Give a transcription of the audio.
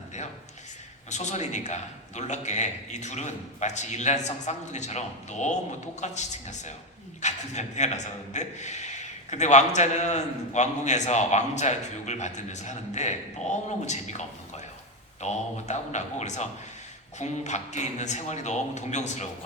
데요. 소설이니까 놀랍게 이 둘은 마치 일란성 쌍둥이처럼 너무 똑같이 생겼어요. 같은 날 태어나서. 근데 왕자는 왕궁에서 왕자 교육을 받으면서 하는데 너무너무 재미가 없는 거예요. 너무 따분하고 그래서 궁 밖에 있는 생활이 너무 동경스러운 거예요.